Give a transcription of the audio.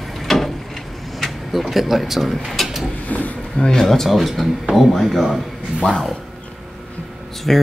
Little pit lights on. Oh yeah, that's always been. Oh my god. Wow. It's very.